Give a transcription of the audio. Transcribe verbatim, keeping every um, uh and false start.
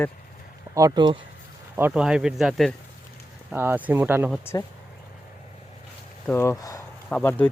Auto auto hybrid জাতের সিম উঠানো হচ্ছে। তো আবার দুই।